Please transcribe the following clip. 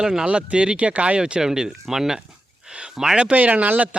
நல்லா தெறிக்க காய வச்சிட வேண்டியது மண்ணை. மழை பெய்கிற நல்லா.